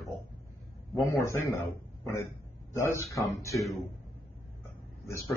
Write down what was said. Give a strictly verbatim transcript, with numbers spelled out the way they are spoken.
One more thing, though, when it does come to this.